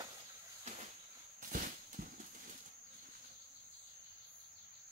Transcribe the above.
(no speech)